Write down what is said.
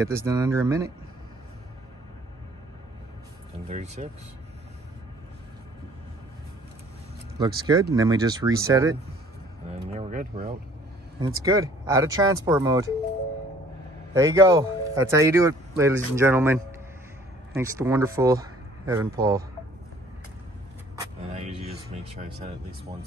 Get this done under a minute. 10:36. Looks good. And then we just reset it. And yeah, we're good. We're out. And it's good. Out of transport mode. There you go. That's how you do it, ladies and gentlemen. Thanks to the wonderful Evan Paul. And I usually just make sure I set at least one.